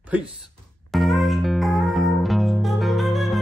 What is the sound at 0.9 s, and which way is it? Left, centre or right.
Music, centre.